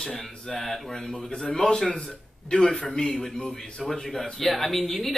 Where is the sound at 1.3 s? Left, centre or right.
Left.